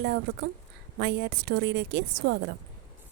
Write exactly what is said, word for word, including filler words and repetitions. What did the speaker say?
എല്ലാവർക്കും my art സ്റ്റോറിയിലേക്ക് സ്വാഗതം.